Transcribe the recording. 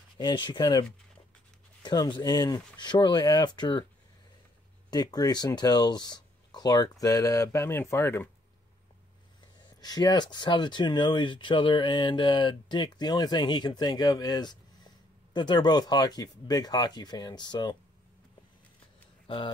And she kind of comes in shortly after Dick Grayson tells Clark that Batman fired him. She asks how the two know each other, and Dick, the only thing he can think of is that they're both big hockey fans. So